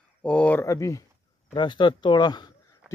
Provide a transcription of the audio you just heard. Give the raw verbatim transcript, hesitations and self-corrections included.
और अभी रास्ता थोड़ा।